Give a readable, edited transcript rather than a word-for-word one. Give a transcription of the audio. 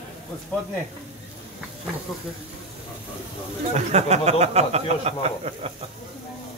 Gospodine. Nadoknaditi još malo.